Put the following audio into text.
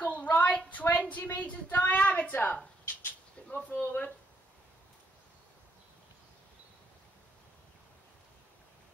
Right, 20 metres diameter. A bit more forward.